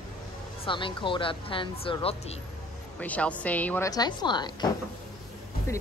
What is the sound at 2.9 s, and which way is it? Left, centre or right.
A woman's voice, centre.